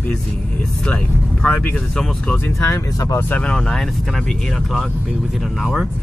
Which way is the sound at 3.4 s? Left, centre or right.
Centre.